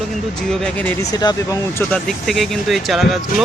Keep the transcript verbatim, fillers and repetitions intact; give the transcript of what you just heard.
কিন্তু জিও ব্যাগে ready set up এবং উচ্চতার দিক থেকে কিন্তু এই চারা গাছগুলো।